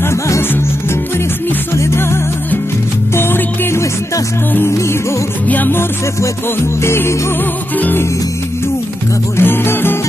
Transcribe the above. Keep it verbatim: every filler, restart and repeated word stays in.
Jamás, tú eres mi soledad, porque no estás conmigo, mi amor se fue contigo y nunca volverá.